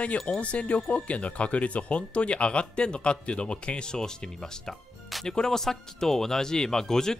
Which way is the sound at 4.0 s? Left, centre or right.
Left.